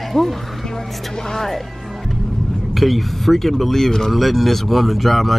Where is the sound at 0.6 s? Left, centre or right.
Centre.